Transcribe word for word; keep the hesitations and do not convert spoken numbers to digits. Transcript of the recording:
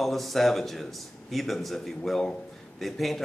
Call us savages, heathens if you will. They paint